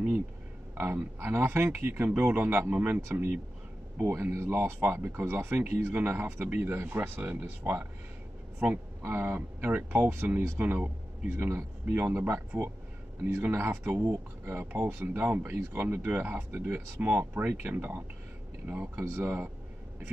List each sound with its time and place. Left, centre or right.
0.7 s speech: right
3.1 s speech: right